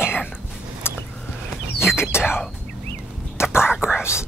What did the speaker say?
And you can tell the progress.